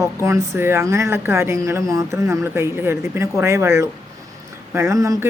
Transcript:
Cons അങ്ങനെയുള്ള കാര്യങ്ങൾ മാത്രം നമ്മൾ കയ്യിൽ കരുതി. പിന്നെ കുറേ വെള്ളം നമുക്ക്.